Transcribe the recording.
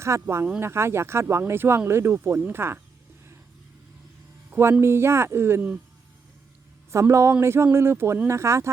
คาดหวังนะคะ อย่าคาดหวังในช่วงฤดูฝนค่ะ ควรมีหญ้าอื่น สำรองในช่วงฤดูฝนนะคะ